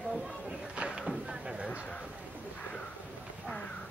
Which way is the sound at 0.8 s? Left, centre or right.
Centre.